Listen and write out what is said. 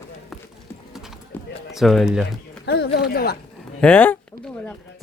જોઈ લો. હે.